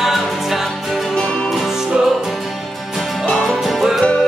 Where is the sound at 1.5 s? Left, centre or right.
Centre.